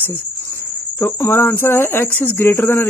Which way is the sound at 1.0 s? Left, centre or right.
Left.